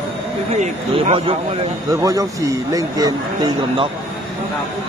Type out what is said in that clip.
เป็นพระเอก โดยเฉพาะยกสี่เร่งเกมตีกับน็อก ครับ